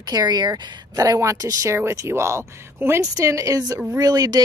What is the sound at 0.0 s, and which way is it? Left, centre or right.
Speech, right.